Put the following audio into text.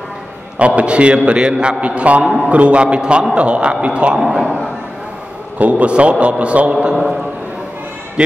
ឧបជាបរិញ្ញាអភិធម្ម គ្រូអភិធម្មទៅរកអភិធម្មទៅ គ្រូប្រសូតរកប្រសូតទៅ។ និយាយ។